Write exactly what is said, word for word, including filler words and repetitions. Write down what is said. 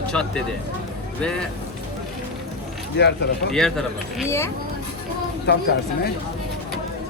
Çat dedi. Ve Diğer tarafa. Diğer tarafa. Niye? Tam tersine.